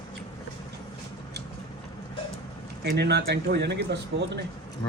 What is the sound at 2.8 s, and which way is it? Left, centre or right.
Speech, right.